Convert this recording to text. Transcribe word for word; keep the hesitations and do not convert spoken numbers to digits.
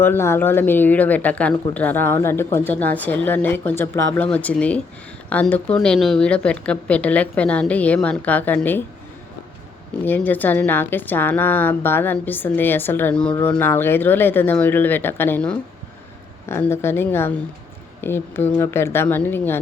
రోజులు నాలుగు రోజులు మీరు వీడియో పెట్టక అనుకుంటున్నారా? అవునండి, కొంచెం నా సెల్ అనేది కొంచెం ప్రాబ్లం వచ్చింది, అందుకు నేను వీడియో పెట్ట పెట్టలేకపోయినా అండి. ఏమనుకోకండి. ఏం చేస్తాను, నాకే చాలా బాధ అనిపిస్తుంది అసలు. రెండు మూడు రోజులు నాలుగైదు రోజులు అవుతుందేమో వీడియోలు పెట్టక నేను, అందుకని ఇంకా ఇప్పుడు ఇంకా పెడదామని ఇంకా.